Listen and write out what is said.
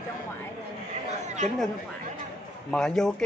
Chấn hưng mà vô cái.